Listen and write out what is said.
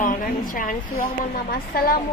Mister Anisur Rahman মামা, আসসালামু।